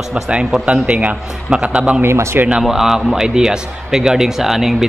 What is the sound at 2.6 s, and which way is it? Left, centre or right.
A man's voice, centre.